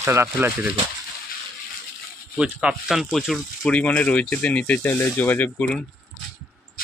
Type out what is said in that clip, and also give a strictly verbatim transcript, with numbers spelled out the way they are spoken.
একটা রাফেল আছে দেখুন। কাপ্তান প্রচুর পরিমাণে রয়েছে, নিতে চাইলে যোগাযোগ করুন।